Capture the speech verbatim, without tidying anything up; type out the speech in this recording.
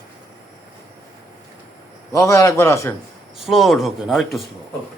বাবা, আর একবার আসেন, স্লো ঢোকেন, আরেকটু স্লো।